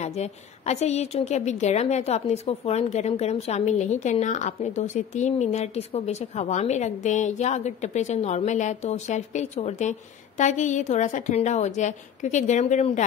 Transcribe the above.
आ जाए। अच्छा, ये चूँकि अभी गर्म है तो आपने इसको फ़ौरन गरम गरम शामिल नहीं करना। आपने 2 से 3 मिनट इसको बेशक हवा में रख दें या अगर टेम्परेचर नॉर्मल है तो शेल्फ पे ही छोड़ दें ताकि ये थोड़ा सा ठंडा हो जाए, क्योंकि गरम गरम।